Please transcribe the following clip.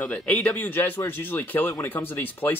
That AEW and Jazwares usually kill it when it comes to these play